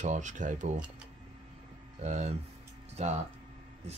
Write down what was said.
Charge cable. That is